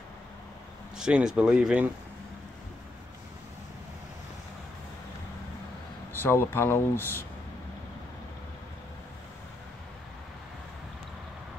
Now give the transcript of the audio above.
Seeing is believing. Solar panels.